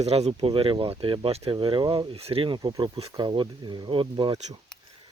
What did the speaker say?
Зразу повиривати. Я, бачите, виривав і все рівно попропускав. От бачу.